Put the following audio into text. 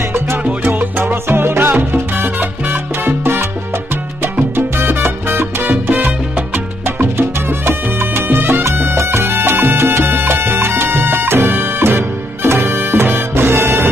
Encargo yo, sabrosona.